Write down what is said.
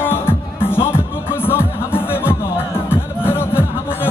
Şamil bu kuzavê hemû mêvana. Gelip xêratina hemû.